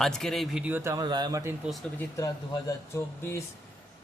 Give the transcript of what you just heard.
আজকের এই ভিডিওতে আমরা রায়মার্টিন প্রশ্নবিচিত্রা 2024।